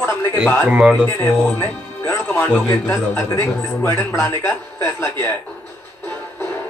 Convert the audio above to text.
हमले के एक कमांडो बाद Indian air force ने गरुड़ कमांडो के 10 फौजियों के बराबर होता है। अतिरिक्त स्क्वाड्रन बढ़ाने का फैसला किया है।